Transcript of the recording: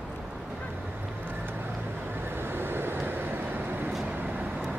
(no speech)